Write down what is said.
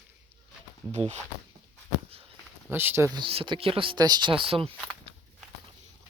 Був. Бачите, все-таки росте з часом.